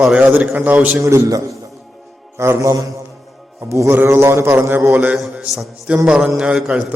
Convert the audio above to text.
പറയാതിരിക്കേണ്ട ആവശ്യങ്ങളില്ല. കാരണം അബൂ ഹുറൈറ പറഞ്ഞ പോലെ സത്യം പറഞ്ഞാൽ കഴുത്ത